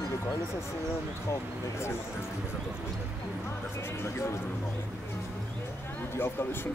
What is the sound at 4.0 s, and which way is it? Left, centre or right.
Speech, left.